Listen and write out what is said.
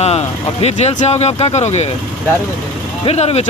हाँ, और फिर जेल से आओगे, अब क्या करोगे? दारू बेचेंगे। फिर दारू बेचोगे?